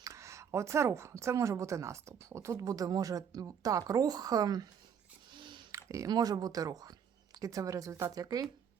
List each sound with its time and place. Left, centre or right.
0.0 s speech: right
5.3 s a sound: right
5.7 s speech: right